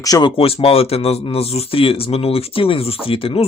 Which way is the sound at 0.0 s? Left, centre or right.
Left.